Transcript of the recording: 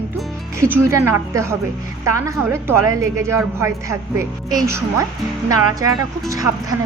কিন্তু খিচুড়িটা নাড়তে হবে, তা না হলে তলায় লেগে যাওয়ার ভয় থাকবে। এই সময় নাড়াচাড়াটা খুব সাবধানে।